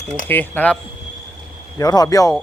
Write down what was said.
โอเคนะครับ เดี๋ยวถอดเบี้ยว